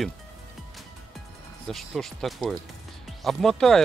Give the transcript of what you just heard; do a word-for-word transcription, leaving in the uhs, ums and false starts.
Да что ж такое-то? Обмотай.